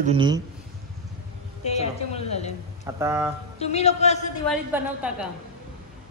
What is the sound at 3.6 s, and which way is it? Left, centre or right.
Speech, centre.